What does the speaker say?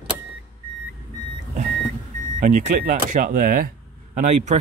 And you click that shut there, and a